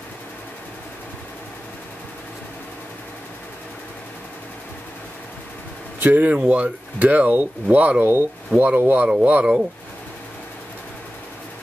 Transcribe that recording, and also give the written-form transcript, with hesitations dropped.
Jaden Waddell, Waddle, Waddle, Waddle, Waddle.